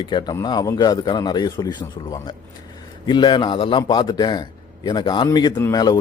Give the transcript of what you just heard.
கேட்டோம்னா அவங்க அதுக்கான நிறைய சொல்யூஷன் சொல்லுவாங்க. இல்லை நான் அதெல்லாம் பார்த்துட்டேன், எனக்கு ஆன்மீகத்தின் மேலே.